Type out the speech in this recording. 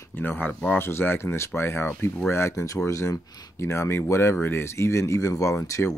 how the boss was acting, despite how people were acting towards them, you know what I mean, whatever it is, even volunteer.